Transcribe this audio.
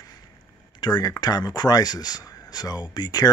during a time of crisis. So be careful.